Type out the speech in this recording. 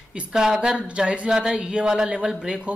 इसका अगर जाहिर सी बात है ये वाला लेवल ब्रेक हो।